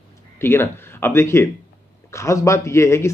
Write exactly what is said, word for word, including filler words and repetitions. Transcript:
ठीक है ना। अब देखिए, खास बात यह है कि।